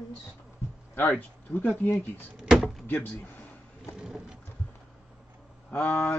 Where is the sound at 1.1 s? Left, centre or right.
Left.